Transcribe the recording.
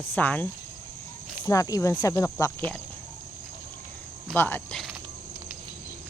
Sun. It's not even 7 o'clock yet. But